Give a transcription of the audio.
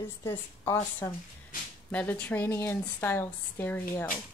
Is this awesome Mediterranean style stereo.